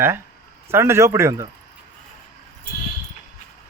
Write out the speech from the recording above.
ಸಣ್ಣ ಜೋಪಡಿ ಒಂದು.